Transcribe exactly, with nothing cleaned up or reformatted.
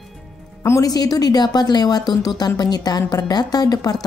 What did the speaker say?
Amunisi itu didapat lewat tuntutan penyitaan perdata Departemen.